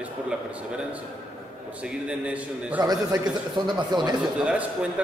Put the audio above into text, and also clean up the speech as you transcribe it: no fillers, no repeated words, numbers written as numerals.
Es por la perseverancia, por seguir de necio, necio. Pero a veces son demasiado necios, ¿no? Cuando te das cuenta.